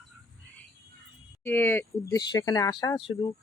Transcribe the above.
উদ্দেশ্য এখানে আসা শুধু।